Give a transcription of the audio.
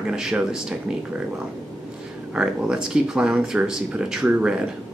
Going to show this technique very well. All right, well, let's keep plowing through. So you put a true red.